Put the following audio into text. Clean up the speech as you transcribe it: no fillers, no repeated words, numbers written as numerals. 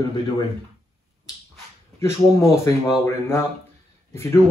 Going to be doing. Just one more thing while we're in that. If you do